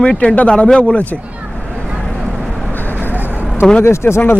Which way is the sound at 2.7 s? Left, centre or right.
Left.